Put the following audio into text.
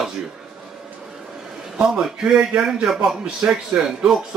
Yazıyor. Ama köye gelince bakmış 80, 90.